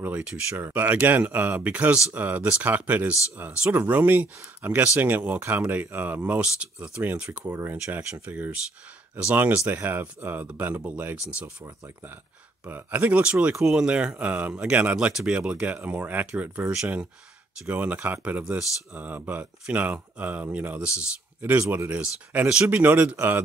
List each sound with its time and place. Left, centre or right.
0.6 s speech: right
12.6 s speech: right
21.5 s speech: right
22.3 s speech: centre